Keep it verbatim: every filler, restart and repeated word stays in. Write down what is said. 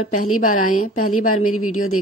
पहली बार आए हैं, पहली बार मेरी वीडियो देख।